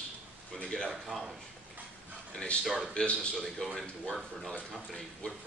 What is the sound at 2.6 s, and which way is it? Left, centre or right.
Speech, centre.